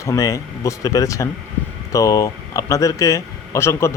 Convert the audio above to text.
মাধ্যমে বুঝতে পেরেছেন। তো আপনাদেরকে অসংখ্য।